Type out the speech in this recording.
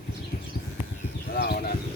เรานะ